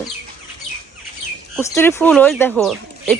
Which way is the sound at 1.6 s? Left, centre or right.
Centre.